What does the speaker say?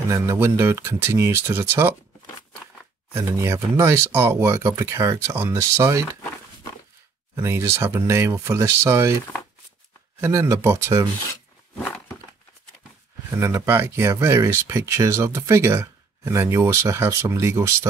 And then the window continues to the top. And then you have a nice artwork of the character on this side. And then you just have the name for this side. And then the bottom. And then the back you have various pictures of the figure. And then you also have some legal stuff.